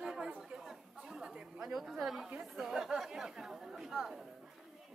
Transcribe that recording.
해줄게. 지금도 돼. 아니 어떤 사람이 이렇게 했어.